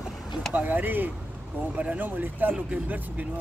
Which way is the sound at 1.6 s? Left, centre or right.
Right.